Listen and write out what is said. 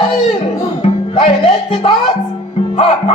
येईल. नाही, निश्चितच हा.